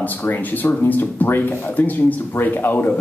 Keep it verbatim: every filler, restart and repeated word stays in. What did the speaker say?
On screen. She sort of needs to break, things she needs to break out of.